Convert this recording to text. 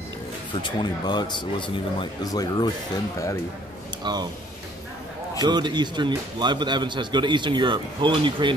For $20, it wasn't even like, it was like a really thin patty. Oh. Go to Eastern, Live with Evan says, go to Eastern Europe, Poland, Ukraine,